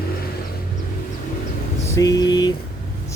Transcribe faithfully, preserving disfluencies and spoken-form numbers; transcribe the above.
สี่